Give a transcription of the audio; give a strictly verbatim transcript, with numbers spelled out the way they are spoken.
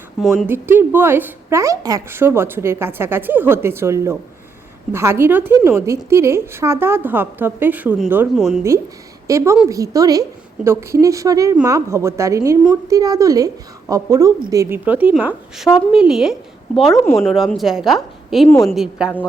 মন্দিরটির বয়স প্রায় একশো বছরের কাছাকাছি হতে চলল। ভাগীরথী নদীর তীরে সাদা ধপধপে সুন্দর মন্দির এবং ভিতরে দক্ষিণেশ্বরের মা ভবতারিণীর মূর্তির আদলে অপরূপ দেবী প্রতিমা, সব মিলিয়ে বড় মনোরম জায়গা এই মন্দির প্রাঙ্গণ।